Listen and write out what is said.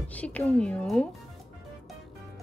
식용유.